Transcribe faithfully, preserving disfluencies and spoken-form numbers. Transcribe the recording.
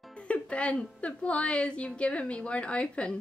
Ben, the pliers you've given me won't open.